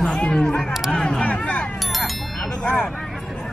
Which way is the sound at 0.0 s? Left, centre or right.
Left.